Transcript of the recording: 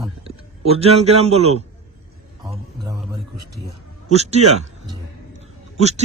Original গ্রাম বলো। আমার গ্রামের বাড়ি কুষ্টিয়া। কুষ্টিয়া? জি। কুষ্টিয়া।